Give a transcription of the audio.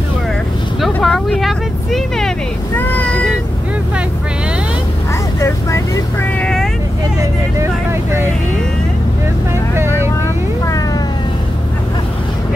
So far we haven't seen any. Here's my friend. There's my new friend. And there's my baby. There's my baby.